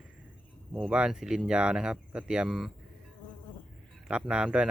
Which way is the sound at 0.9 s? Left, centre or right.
Centre.